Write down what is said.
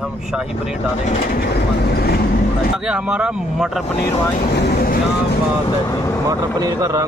हम शाही पनीर डालेंगे। आ गया हमारा मटर पनीर भाई, क्या बात है जी। मटर पनीर का रंग।